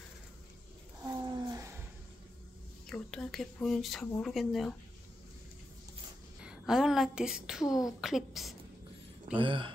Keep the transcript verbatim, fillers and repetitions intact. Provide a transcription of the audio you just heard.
어, 이게 어떻게 보이는지 잘 모르겠네요. I don't like these two clips. Yeah.